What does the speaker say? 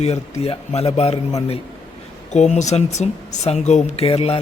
ഉയർത്തിയ മലബാറിൻ മണ്ണിൽ കോമുസൺസും സംഘവും കേരള.